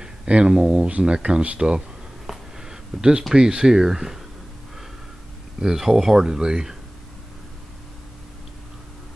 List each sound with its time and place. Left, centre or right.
0.0 s speech: centre
2.2 s a sound: centre
3.3 s speech: centre
5.6 s speech: centre